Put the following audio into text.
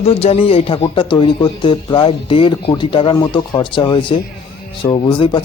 জানি এই ঠাকুরটা তৈরি করতে প্রায় 1.5 কোটি টাকার মতো খরচা হয়েছে। সো বুঝতেই পারছেন।